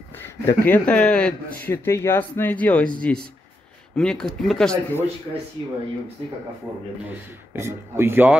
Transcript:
Так это ясное дело здесь. Мне кажется... Кстати, очень красиво, ее смотри, как оформлен носик. Я